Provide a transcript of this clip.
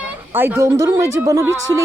Ay dondurmacı bana bir çilek.